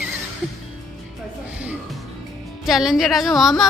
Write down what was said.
চ্যালেঞ্জের আগে ওয়ার্ম।